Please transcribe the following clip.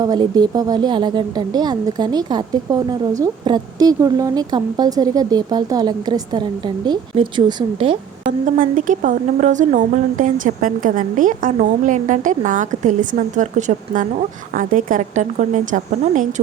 దీపావళి అలాగంటండి. అందుకని కార్తీక పౌర్ణమి రోజు ప్రతి గుడిలోని కంపల్సరీగా దీపాలతో అలంకరిస్తారంటండి. మీరు చూసుంటే కొంతమందికి పౌర్ణమి రోజు నోములు ఉంటాయని చెప్పాను కదండి. ఆ నోములు ఏంటంటే నాకు తెలిసినంత వరకు చెప్తున్నాను, అదే కరెక్ట్ అనుకోండి నేను చెప్పను. నేను.